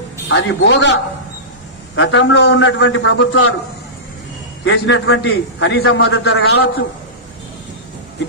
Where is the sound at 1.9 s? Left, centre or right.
Left.